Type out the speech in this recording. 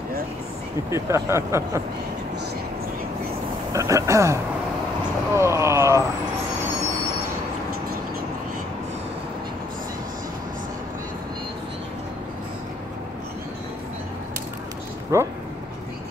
Yeah. Yeah. Oh. Bro?